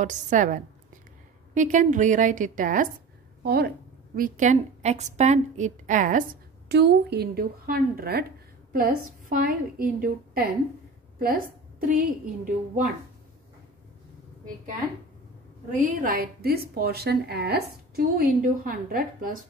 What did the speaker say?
7. We can rewrite it as, or we can expand it as 2 into 100 plus 5 into 10 plus 3 into 1. We can rewrite this portion as 2 into 100 plus